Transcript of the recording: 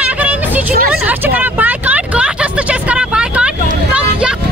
اگر أمِس یہِ چھُ نیُن، أسۍ چھِ کران بایکاٹ، گاٹھس تہِ چھِ أسۍ کران بایکاٹ۔ تِم یتھ۔